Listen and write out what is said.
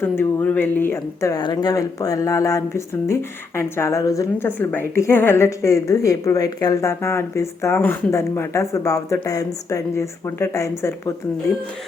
ఊరు వెళ్ళి అంత వేరంగా వెళ్ళాలా అనిపిస్తుంది. అండ్ చాలా రోజుల నుంచి అసలు బయటికే వెళ్ళట్లేదు, ఎప్పుడు బయటికి వెళ్తానా అనిపిస్తూ ఉందన్నమాట. అసలు బాబుతో టైం స్పెండ్ చేసుకుంటే టైం సరిపోతుంది.